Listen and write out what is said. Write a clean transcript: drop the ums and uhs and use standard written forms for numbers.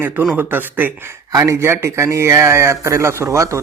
येथून होत असते आणि ज्या ठिकाणी या यात्रेला सुरुवात होते.